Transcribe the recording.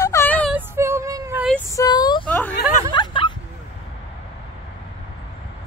I was filming myself.